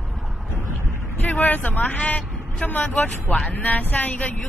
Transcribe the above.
这块儿怎么还这么多船呢？像一个渔。